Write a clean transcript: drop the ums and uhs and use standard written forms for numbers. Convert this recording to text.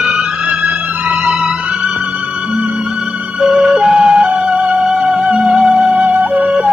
(no speech)